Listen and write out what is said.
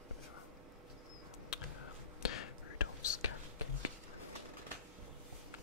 Rudolph's carrot cake.